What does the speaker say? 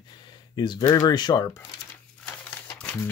is very, very sharp.